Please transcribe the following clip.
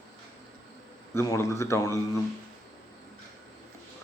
ഇത് മുളന്തുരുത്തി ടൗണിൽ നിന്നും.